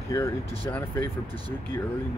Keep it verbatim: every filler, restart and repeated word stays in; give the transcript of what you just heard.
Here into Santa Fe from Tesuque early.